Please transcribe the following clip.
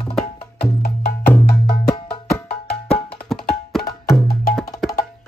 (no speech)